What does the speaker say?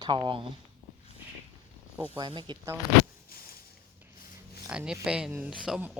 ทอง ปลูกไว้ไม่กี่ต้น อันนี้เป็นส้ม